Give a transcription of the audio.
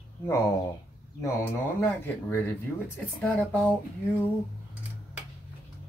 No, no, no, I'm not getting rid of you. It's not about you.